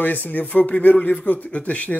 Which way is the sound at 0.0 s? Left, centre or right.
Left.